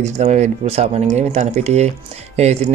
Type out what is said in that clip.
විදිහට තමයි වැඩිපුර සාමාන්‍යයෙන් ඉන්නේ. මේ තන පිටියේ සිටින.